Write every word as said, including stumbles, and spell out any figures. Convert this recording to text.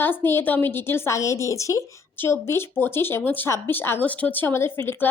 Class নিয়ে তো আমি ডিটেলস আগেই দিয়েছি। চব্বিশ, পঁচিশ এবং ছাব্বিশ আগস্ট হচ্ছে আমাদের ফ্রি ক্লাস।